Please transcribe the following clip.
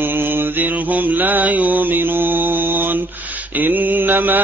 تُنذِرْهُمْ لَا يُؤْمِنُونَ. إِنَّمَا.